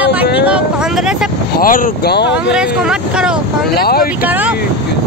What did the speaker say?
Party को कांग्रेस, हर गांव कांग्रेस को मत करो, कांग्रेस को भी करो।